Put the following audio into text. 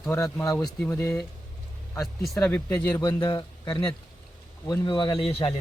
थोरात मळा वस्तीमध्ये आज तिसरा बिबट्या जेरबंद करण्यात वन विभागाला यश आले.